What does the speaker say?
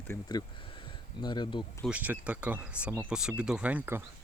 На рядок площадь така сама по собі довгенька.